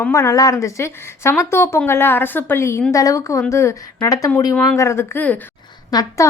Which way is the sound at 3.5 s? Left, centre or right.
Left.